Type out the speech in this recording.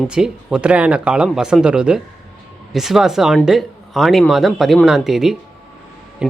உத்தராயண காலம், வசந்த ருது, விசுவாச ஆண்டு ஆனி மாதம் 13ஆம் தேதி.